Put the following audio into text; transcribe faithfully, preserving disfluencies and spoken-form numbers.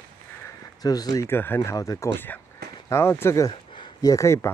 这是一个很好的构想。然后这个也可以绑。